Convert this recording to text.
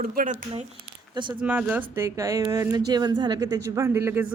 पडत नाही. तसंच माझं असते काय, जेवण झालं की त्याची भांडी लगेच.